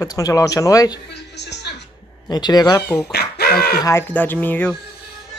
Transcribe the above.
Pra descongelar ontem à noite. Eu tirei agora há pouco. Ai, que raiva que dá de mim, viu?